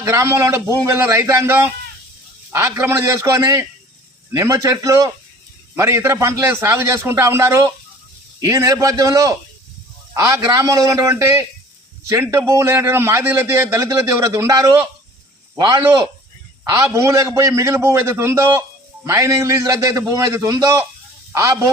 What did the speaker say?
గ్రామంలో ఉండే భూమి కలిగిన రైతాంగం ఆక్రమణ చేసుకొని నిమ్మ చెట్లు మరి ఇతర పంటలే సాగు చేసుకుంటా ఉన్నారు. ఈ నేపథ్యంలో ఆ గ్రామంలో ఉన్నటువంటి సెంటు భూములు లేనటువంటి మాదిగలైతే దళితులైతే ఎవరైతే ఉండారో వాళ్ళు ఆ భూమి లేకపోయి మిగిలిన భూమి ఏదైతే ఉందో, మైనింగ్ లీజ్ రద్దు అయితే భూమి ఏదైతే ఉందో ఆ భూమి.